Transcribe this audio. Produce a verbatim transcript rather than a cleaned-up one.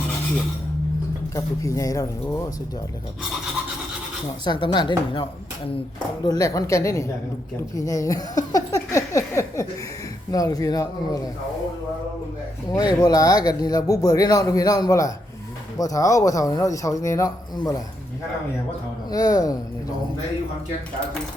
เทียบ กับลูกพี่ใหญ่เรานี่โอ้สุดยอดเลยครับ เนาะสร้างตำนานได้นี่เนาะอันรุ่นแรกขอนแก่นได้นี่ลูกพี่ใหญ่ เนาะลูกพี่เนาะแม่นบ่ล่ะ โอ้ยบ่ล่ะก็นี่ล่ะบุกเบิกได้เนาะลูกพี่เนาะแม่นบ่ล่ะ บ่เฒ่าบ่เฒ่าเนาะสิเฒ่าจังได๋เนาะแม่นบ่ล่ะ นี่ก็ต้องเรียกว่าเฒ่าดอก เออนี่ ผมได้อยู่ขอนแก่นสามสิบ